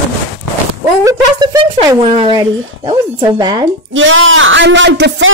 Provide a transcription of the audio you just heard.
Well, we passed the French fry one already. That wasn't so bad. Yeah, I like the